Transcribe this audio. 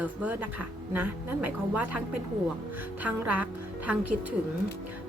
Lover นะคะนะนั่นหมายความว่าทั้งเป็นห่วง ทั้งรัก ทั้งคิดถึง